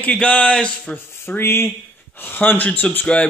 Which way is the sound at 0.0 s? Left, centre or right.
Left.